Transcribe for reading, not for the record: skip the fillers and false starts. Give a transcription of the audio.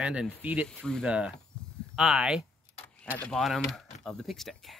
And feed it through the eye at the bottom of the Pickstick.